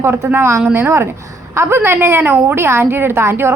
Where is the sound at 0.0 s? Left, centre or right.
Right.